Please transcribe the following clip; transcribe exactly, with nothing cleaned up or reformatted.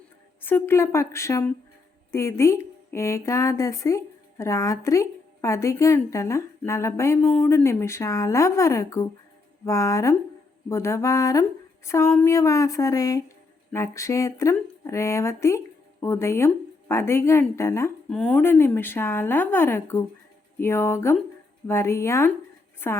శుక్లపక్షం. తిథి ఏకాదశి రాత్రి పది గంటల నలభై మూడు నిమిషాల వరకు. వారం బుధవారం, సౌమ్యవాసరే. నక్షత్రం రేవతి ఉదయం పది గంటల మూడు నిమిషాల వరకు. యోగం వరియాన్.